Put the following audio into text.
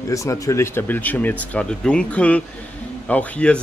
Ist natürlich der Bildschirm jetzt gerade dunkel. Auch hier